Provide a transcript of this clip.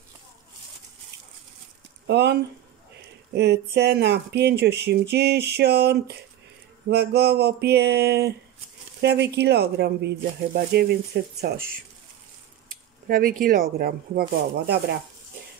On, cena 5,80, wagowo prawie kilogram widzę chyba, 900 coś. Prawie kilogram wagowo, dobra.